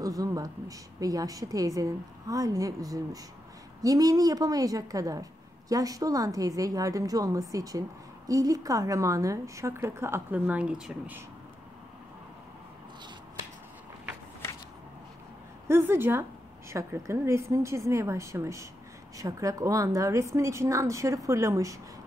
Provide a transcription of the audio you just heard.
Uzun bakmış ve yaşlı teyzenin haline üzülmüş. Yemeğini yapamayacak kadar yaşlı olan teyzeye yardımcı olması için iyilik kahramanı Şakrak'ı aklından geçirmiş. Hızlıca Şakrak'ın resmini çizmeye başlamış. Şakrak o anda resmin içinden dışarı fırlamış.